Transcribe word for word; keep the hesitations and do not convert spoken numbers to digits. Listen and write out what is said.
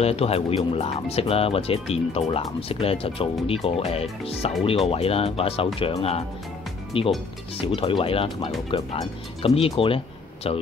咧都係會用藍色啦，或者電鍍藍色咧，就做呢個誒手呢個位啦，或者手掌啊，呢個小腿位啦，同埋個腳板。咁呢個咧就。